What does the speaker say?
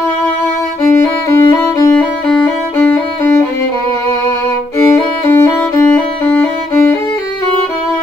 (no speech)